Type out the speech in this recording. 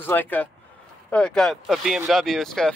Like I got a BMW, it's got a